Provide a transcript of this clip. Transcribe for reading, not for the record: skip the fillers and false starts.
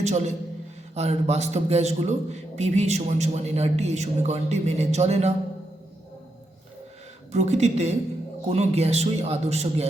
চলে, আর বাস্তব গ্যাসগুলো পিভি সমান সমান এনআরটি এই সমীকরণটি মেনে চলে না। প্রকৃতিতে কোনো গ্যাসই আদর্শ গ্যাস।